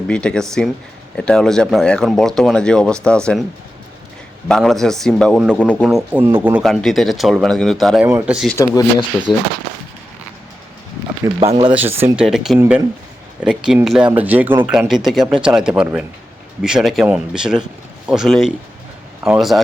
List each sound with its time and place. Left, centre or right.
0.1 s a man's voice: centre
4.4 s a man's voice: centre
8.5 s speech: centre
11.3 s speech: right
11.7 s a man's voice: centre